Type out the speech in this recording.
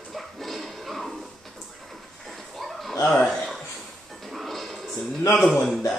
Alright. It's another one.